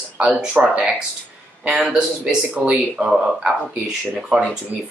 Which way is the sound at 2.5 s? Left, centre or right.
Centre.